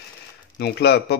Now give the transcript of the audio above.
Donc là, pas